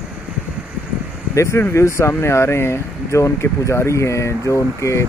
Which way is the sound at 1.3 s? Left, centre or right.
Left.